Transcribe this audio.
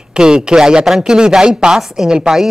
Que haya tranquilidad y paz en el país.